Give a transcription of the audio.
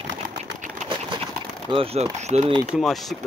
Arkadaşlar kuşların eğitimi açlıkla.